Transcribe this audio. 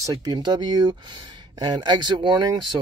Like BMW, and exit warning. So